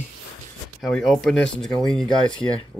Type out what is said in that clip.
How we open this, I'm just going to lean you guys here.